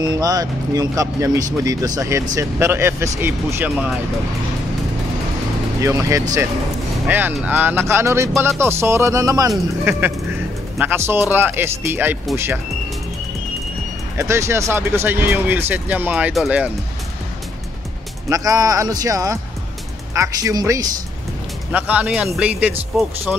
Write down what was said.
Yung cap niya mismo dito sa headset. Pero FSA po siya, mga idol. Yung headset. Ayan, nakaano rin pala to, Sora na naman. Naka Sora STI po siya. Ito yung sinasabi ko sa inyo, yung wheelset niya, mga idol. Ayan. Naka ano siya, Axiom Race. Naka ano yan, bladed spokes. So